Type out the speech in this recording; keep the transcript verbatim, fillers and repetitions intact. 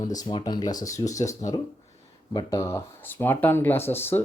Smart on glasses use చేస్తున్నారు. But smart on glasses.